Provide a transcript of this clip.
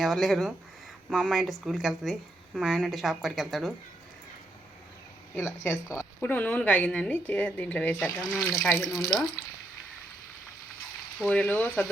ఎవరు లేరు. మా అమ్మాయి అంటే స్కూల్కి వెళ్తుంది, మా ఆయన అంటే షాప్ కాడికి వెళ్తాడు. ఇలా చేసుకోవాలి. ఇప్పుడు నూనె కాగిందండి, దీంట్లో వేసేద్దాం. నూనెలో కాగిన నూనెలో పూరీలు.